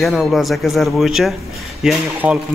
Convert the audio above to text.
Va ular zakazlari bo'yicha yangi qolip.